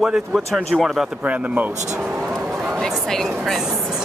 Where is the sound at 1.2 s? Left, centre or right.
Centre.